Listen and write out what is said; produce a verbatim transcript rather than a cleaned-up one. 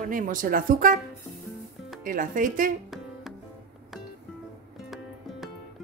Ponemos el azúcar, el aceite.